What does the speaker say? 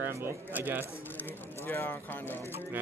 Scramble, I guess. Yeah, kind of.